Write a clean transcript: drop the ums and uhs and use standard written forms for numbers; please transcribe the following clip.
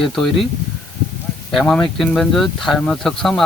তৈরি, emamectin benzoate, thiamethoxam.